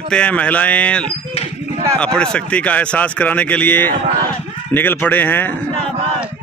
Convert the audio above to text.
हैं महिलाएं अपनी शक्ति का एहसास कराने के लिए निकल पड़े हैं।